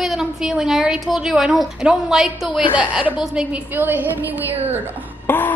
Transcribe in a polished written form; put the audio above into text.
That I'm feeling. I already told you I don't like the way that edibles make me feel. They hit me weird.